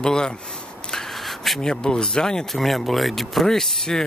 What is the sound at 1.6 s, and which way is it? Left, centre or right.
Speech, left.